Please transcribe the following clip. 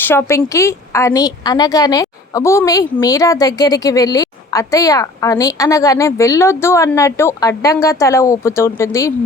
షాపింగ్కి అని అనగానే భూమి మీరా దగ్గరికి వెళ్ళి అత్తయ్య అని అనగానే వెళ్ళొద్దు అన్నట్టు అడ్డంగా తల ఊపుతూ ఉంటుంది.